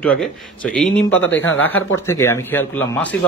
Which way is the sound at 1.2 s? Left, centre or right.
Left.